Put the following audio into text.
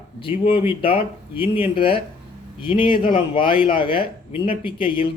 gov.in என்ற இணையதளம் வாயிலாக விண்ணப்பிக்க.